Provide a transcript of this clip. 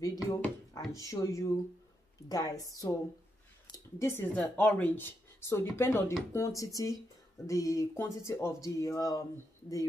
Video and show you guys. So this is the orange. So depend on the quantity of the.